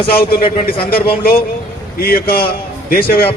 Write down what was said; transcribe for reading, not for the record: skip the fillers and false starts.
కొనసాగుతున్నటువంటి సందర్భంలో ఈ యొక్క దేశవ్యాప్త.